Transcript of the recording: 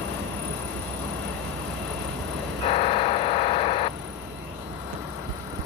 (no speech)